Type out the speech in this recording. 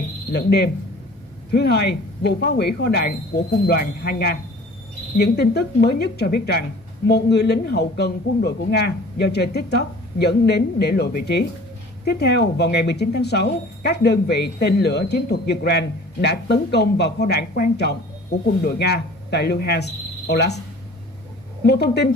Lẫn đêm. Thứ hai, vụ phá hủy kho đạn của quân đoàn 2 Nga. Những tin tức mới nhất cho biết rằng một người lính hậu cần quân đội của Nga do chơi TikTok dẫn đến để lộ vị trí. Tiếp theo, vào ngày 19 tháng 6, các đơn vị tên lửa chiến thuật Ukraine đã tấn công vào kho đạn quan trọng của quân đội Nga tại Luhansk Oblast. Một thông tin.